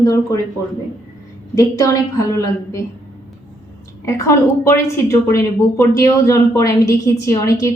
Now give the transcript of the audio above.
সুন্দর করে পড়বে, দেখতে অনেক ভালো লাগবে। এখন উপরে ছিদ্র করে নেব। উপর দিয়েও জল পড়ে, আমি দেখেছি অনেকে।